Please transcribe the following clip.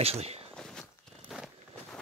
Nicely.